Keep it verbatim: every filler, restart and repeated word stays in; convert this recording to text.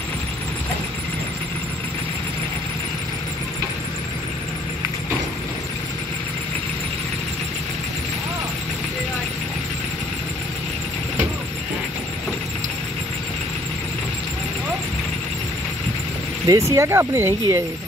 देसी है क्या अपने यहीं की है ये?